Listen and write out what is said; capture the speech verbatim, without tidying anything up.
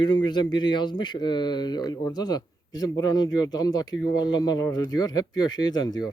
Birinizden biri yazmış e, orada da bizim buranın diyor damdaki yuvarlamaları diyor hep diyor şeyden diyor.